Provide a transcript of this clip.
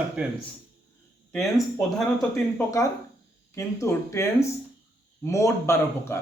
Tense. Tense প্রধানত তিন প্রকার, কিন্তু টেন্স মোট 12 প্রকার।